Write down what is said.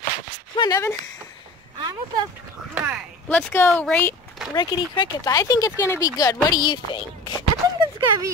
Come on, Devin. I'm about to cry. Let's go rate Rickety Crickets. I think it's going to be good. What do you think? I think it's going to be